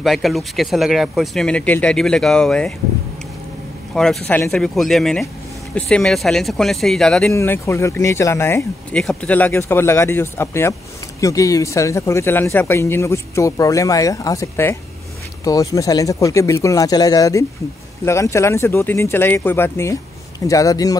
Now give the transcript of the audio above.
Bike का looks कैसा लग रहा है आपको? इसमें मैंने टेल टाइडी भी लगा हुआ है और उसका साइलेंसर भी खोल दिया मैंने। इससे मेरा साइलेंसर खोलने से ही ज़्यादा दिन नहीं खोल करके नहीं चलाना है, एक हफ्ते चला के उसके बाद लगा दीजिए अपने आप, क्योंकि साइलेंसर खोल के चलाने से आपका इंजन में कुछ प्रॉब्लम आएगा, आ सकता है। तो इसमें साइलेंसर खोल के बिल्कुल ना चलाए ज़्यादा दिन, लगान चलाने से 2-3 दिन चलाइए कोई बात नहीं है, ज़्यादा दिन।